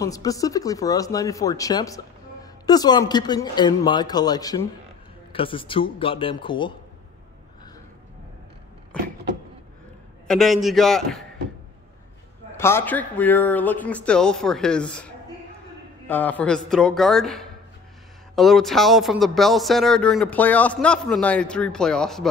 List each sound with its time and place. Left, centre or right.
0.0 s a man's voice: centre
10.2 s speech: centre
12.5 s speech: centre